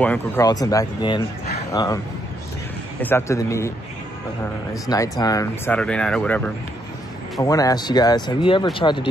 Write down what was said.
Uncle Carlton back again. It's after the meet. It's nighttime, Saturday night or whatever. I want to ask you guys, have you ever tried to do